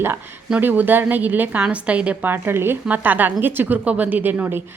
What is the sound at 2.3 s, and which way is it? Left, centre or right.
Speech, right.